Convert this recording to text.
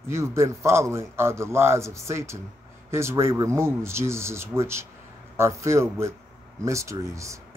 You've been following are the lies of Satan. His ray removes Jesus's, which are filled with mysteries.